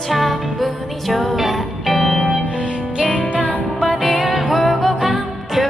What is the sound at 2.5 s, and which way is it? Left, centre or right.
Music, right.